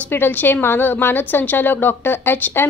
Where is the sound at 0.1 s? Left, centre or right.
Left.